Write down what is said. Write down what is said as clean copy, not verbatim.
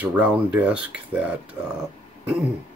A round disc that